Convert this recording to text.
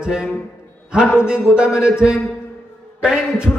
হাঁটু দিয়ে গোদা মেরেছে, প্যান্ট।